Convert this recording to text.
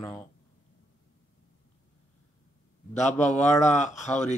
دا به واړه خاورې.